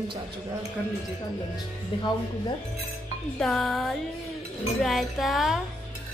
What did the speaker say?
Lunch आ चुका है, कर लीजिएगा लंच। दिखाओ उनको इधर। दाल, रायता।